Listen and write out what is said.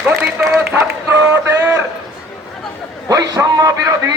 কথিত ছাত্রদের বৈষম্য বিরোধী।